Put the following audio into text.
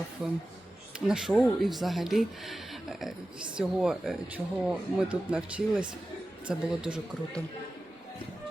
На шоу і взагалі всього, чого ми тут навчились. Це було дуже круто.